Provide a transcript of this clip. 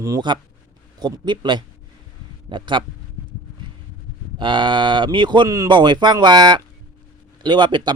หูครับ คมกริบเลย นะครับ มีคนบอกให้ฟังว่า หรือว่าเป็นตำ